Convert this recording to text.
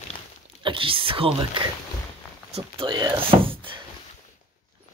Jakiś schowek. Co to jest?